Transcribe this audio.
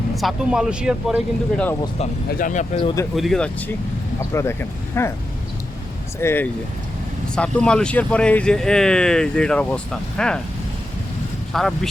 সাতু মালয়েশিয়ার পরে কিন্তু এটার অবস্থান। এই যে আমি আপনাদের ওইদিকে যাচ্ছি, আপনারা দেখেন। হ্যাঁ, এই যে সাতু মালয়েশিয়ার পরে এই যে এটার অবস্থান। হ্যাঁ, সারা।